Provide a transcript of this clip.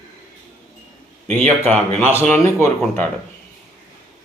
నీ యొక్క వినాశనాన్ని కోరుకుంటాడు.